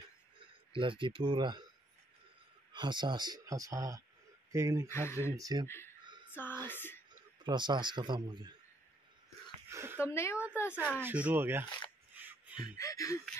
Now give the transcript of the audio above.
लड़की पूरा हंसा हंसा के नहीं खा दिन से सांस पूरा सांस खत्म हो गया। खत्म नहीं होता सांस, शुरू हो गया।